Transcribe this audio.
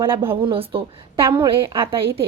मला भाऊ नसतो. त्यामुळे आता इथे.